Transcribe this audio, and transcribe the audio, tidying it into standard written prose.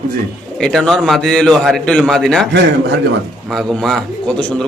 জি। এটা নর, মাদি হলো হাড়িটা হলো মাদি না? হ্যাঁ, হাড়িটা মাদি। মা গো মা, কত সুন্দর।